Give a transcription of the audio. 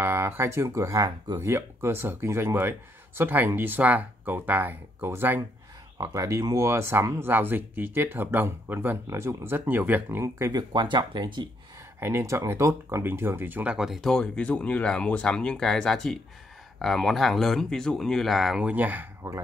Khai trương cửa hàng, cửa hiệu, cơ sở kinh doanh mới, xuất hành đi xoa, cầu tài, cầu danh, hoặc là đi mua sắm, giao dịch, ký kết hợp đồng, vân vân. Nói chung rất nhiều việc, những cái việc quan trọng thì anh chị hãy nên chọn ngày tốt. Còn bình thường thì chúng ta có thể thôi. Ví dụ như là mua sắm những cái giá trị món hàng lớn, ví dụ như là ngôi nhà hoặc là.